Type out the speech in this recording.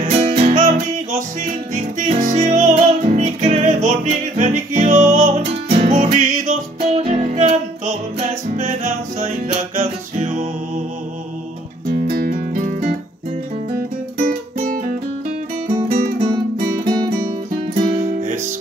Amigos sin distinción, ni credo ni religión, unidos por el canto, la esperanza y la canción.